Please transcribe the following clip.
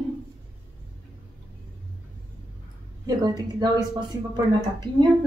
E agora tem que dar o espacinho pra pôr na capinha.